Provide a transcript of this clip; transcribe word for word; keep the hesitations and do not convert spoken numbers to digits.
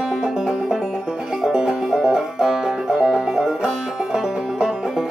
(no speech)